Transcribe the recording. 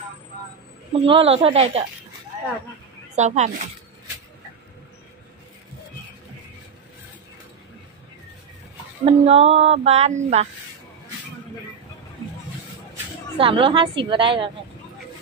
ມັນງໍໂລເທົ່າໃດເຈົ້າ? 20,000. ມັນງໍບ້ານບະ? 3 ໂລ 50 ບໍ່ໄດ້ບະແມ່?